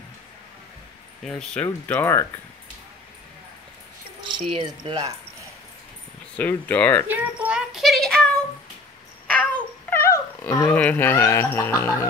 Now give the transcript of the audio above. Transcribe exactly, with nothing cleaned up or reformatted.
They're so dark. She is black. So dark. You're a black kitty. Ow! Ow! Ow! Ow!